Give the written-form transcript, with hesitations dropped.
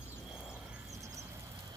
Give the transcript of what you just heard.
(no speech)